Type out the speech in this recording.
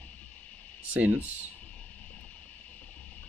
Since.